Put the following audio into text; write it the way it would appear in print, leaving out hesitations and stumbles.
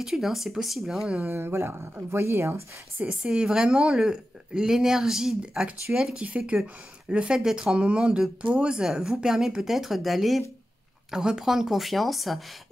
Études, hein, c'est possible, hein, voilà, vous voyez, hein, c'est vraiment l'énergie actuelle qui fait que le fait d'être en moment de pause vous permet peut-être d'aller reprendre confiance.